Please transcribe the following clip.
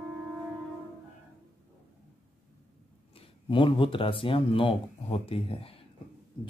मूलभूत राशियां 9 होती है।